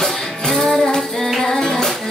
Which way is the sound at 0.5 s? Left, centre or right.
Centre.